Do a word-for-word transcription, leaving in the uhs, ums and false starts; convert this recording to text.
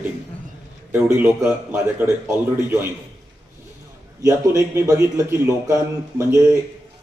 एवढी लोक माझ्याकडे ऑलरेडी जॉईन. यातून एक मी बघितलं की लोकां म्हणजे.